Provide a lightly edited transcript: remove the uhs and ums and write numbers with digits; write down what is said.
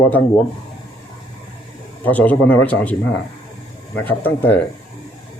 ทางหลวงพศ2535 นะครับ ตั้งแต่